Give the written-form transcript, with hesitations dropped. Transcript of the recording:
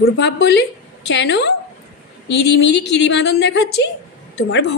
বাপ বললে, কেন ইরিমিরি কিরিবাঁধন দেখাচ্ছি? তোমার।